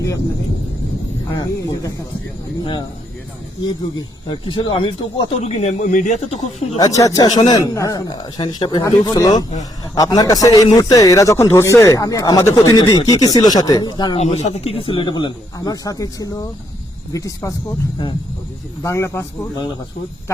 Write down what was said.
আপনাকে আমি এই যে দেখাচ্ছি, আমি ইয়ে রোগী। কিসের? আমি তো কত রুগী নেই, মিডিয়াতে তো খুব সুন্দর। আচ্ছা, শোনেন শাহিন সাহেব, একটু চলো। আপনার কাছে এই মুহূর্তে এরা যখন ধরছে আমাদের প্রতিনিধি, কি কি ছিল সাথে? আপনার সাথে কি কি ছিল এটা বলেন। আমার সাথে ছিল British passport, Bangla passport, Bangla passport.